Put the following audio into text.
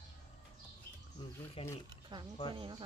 มีแค่นี้ ค่ะมีแค่นี้เนาะค่ะ